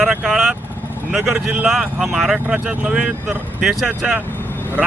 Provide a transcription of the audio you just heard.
येणाऱ्या काळात नगर जिल्हा हा महाराष्ट्राच्याच नव्हे तर देशाच्या.